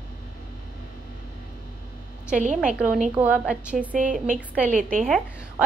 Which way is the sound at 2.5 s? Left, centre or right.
Centre.